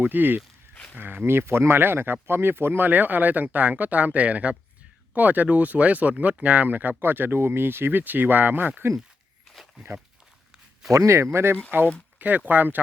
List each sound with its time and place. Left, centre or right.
0.0 s speech: right
0.7 s a sound: left
0.9 s speech: right
1.2 s speech: right
10.9 s speech: right
12.5 s speech: right